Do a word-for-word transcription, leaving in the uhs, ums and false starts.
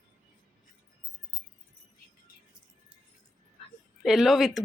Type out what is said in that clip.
Yellow with.